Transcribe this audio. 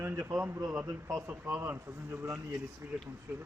Önce falan buralarda bir pal sokağı varmış. Az önce buranın yerlisiyle konuşuyorduk.